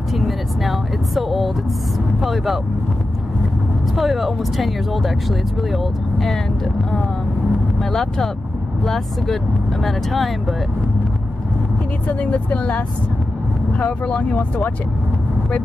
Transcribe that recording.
15 minutes now. It's so old. It's probably about almost 10 years old actually. It's really old. And my laptop lasts a good amount of time, but he needs something that's gonna last however long he wants to watch it. Right.